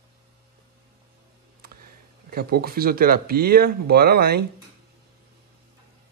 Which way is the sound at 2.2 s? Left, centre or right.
Right.